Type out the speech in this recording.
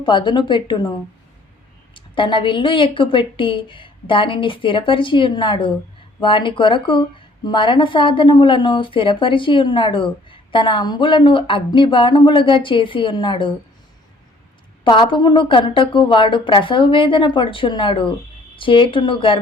పదును పెట్టును. తన విల్లు ఎక్కుపెట్టి దానిని స్థిరపరిచి ఉన్నాడు. వాని కొరకు మరణ సాధనములను స్థిరపరిచి ఉన్నాడు. తన అంబులను అగ్నిబాణములుగా చేసి ఉన్నాడు. పాపమును కనుటకు వాడు ప్రసవ వేదన పడుచున్నాడు. చేటును.